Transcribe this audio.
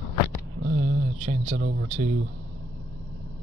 Change that over to.